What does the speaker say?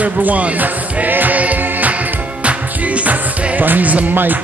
Everyone. For he's a mighty.